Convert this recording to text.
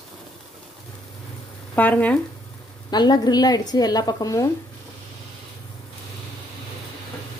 பாருங்கள், நல்லா கிரில் ஆகிடுச்சு எல்லா பக்கமும்.